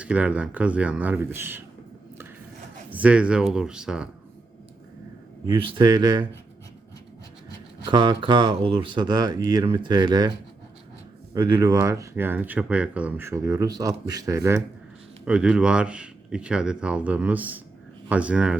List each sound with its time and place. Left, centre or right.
0.0 s speech: centre
2.9 s speech: centre
5.5 s speech: centre
7.9 s speech: centre
11.3 s speech: centre